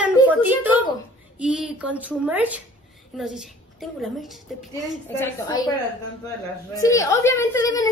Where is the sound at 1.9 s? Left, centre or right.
Centre.